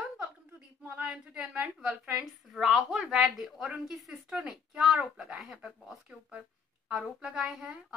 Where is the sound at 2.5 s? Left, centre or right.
Centre.